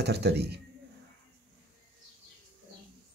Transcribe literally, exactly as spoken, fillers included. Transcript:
ترتديه.